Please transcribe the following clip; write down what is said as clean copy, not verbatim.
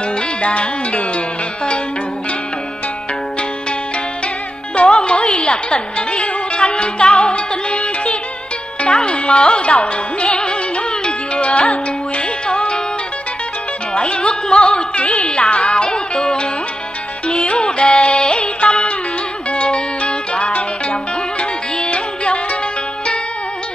Mũi đạn đường tên. Đó mới là tình yêu thanh cao tinh khiết, đang mở đầu nhen nhúm giữa tuổi thơ. Mọi ước mơ chỉ là ảo tưởng, nếu để tâm hồn hoài vọng diễn vong.